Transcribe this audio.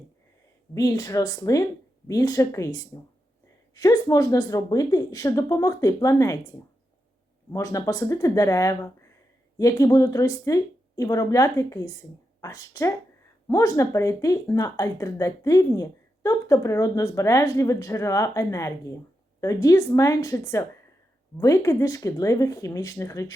Більш рослин, більше кисню. Щось можна зробити, щоб допомогти планеті. Можна посадити дерева, які будуть рости і виробляти кисень. А ще можна перейти на альтернативні, тобто природнозбережливі джерела енергії. Тоді зменшаться викиди шкідливих хімічних речовин.